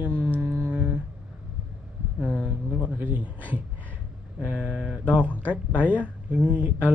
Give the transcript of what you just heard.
nó gọi là cái gì nhỉ? Đo khoảng cách đáy á,